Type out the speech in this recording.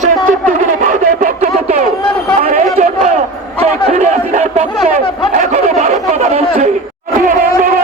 চুক্তিগুলো ভারতের পক্ষে যেত, আর এই জন্য সেই খুনি হাসিনার পক্ষে এখনো ভারত কথা বলছে।